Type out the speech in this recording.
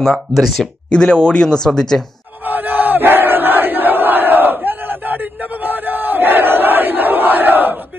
ദൃശ്യം. ഇതിലെ ഓഡിയോ ഒന്ന് ശ്രദ്ധിച്ചേ. കേരള നാടിന്റെ അപമാനം.